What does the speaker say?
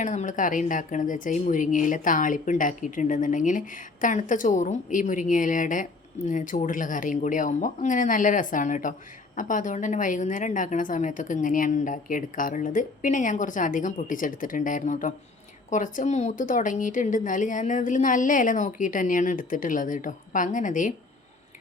നമ്മൾ കറി ഉണ്ടാക്കണത് വെച്ചാൽ ഈ മുരിങ്ങയില താളിപ്പ് ഉണ്ടാക്കിയിട്ടുണ്ടെന്നുണ്ടെങ്കിൽ തണുത്ത ചോറും ഈ മുരിങ്ങയിലയുടെ ചൂടുള്ള കറിയും കൂടി ആകുമ്പോൾ അങ്ങനെ നല്ല രസമാണ് കേട്ടോ. അപ്പോൾ അതുകൊണ്ട് തന്നെ വൈകുന്നേരം ഉണ്ടാക്കുന്ന സമയത്തൊക്കെ ഇങ്ങനെയാണ് ഉണ്ടാക്കിയെടുക്കാറുള്ളത്. പിന്നെ ഞാൻ കുറച്ച് അധികം പൊട്ടിച്ചെടുത്തിട്ടുണ്ടായിരുന്നു കേട്ടോ. കുറച്ച് മൂത്ത് തുടങ്ങിയിട്ടുണ്ട്, എന്നാലും ഞാനതിൽ നല്ല ഇല നോക്കിയിട്ട് തന്നെയാണ് എടുത്തിട്ടുള്ളത് കേട്ടോ. അപ്പോൾ അങ്ങനെ ദേ.